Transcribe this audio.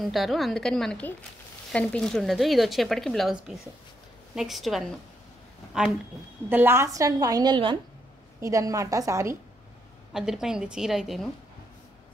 ఉంటారు, అందుకని మనకి కనిపించుండదు. ఇది వచ్చేప్పటికి blouse piece. Next one and the last and final one ఇదన్నమాట. సారీ అదిరిపోయింది చీర అయితేను.